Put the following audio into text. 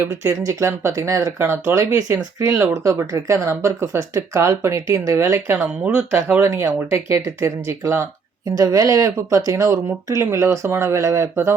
எப்படி தெரிஞ்சுக்கலாம்னு பார்த்தீங்கன்னா, இதற்கான தொலைபேசி எண் ஸ்க்ரீனில் கொடுக்கப்பட்டிருக்கு. அந்த நம்பருக்கு ஃபஸ்ட்டு கால் பண்ணிவிட்டு இந்த வேலைக்கான முழு தகவலை நீங்கள் அவங்கள்ட்ட கேட்டு தெரிஞ்சுக்கலாம். இந்த வேலைவாய்ப்பு பார்த்தீங்கன்னா, ஒரு முற்றிலும் இலவசமான வேலைவாய்ப்பு தான்.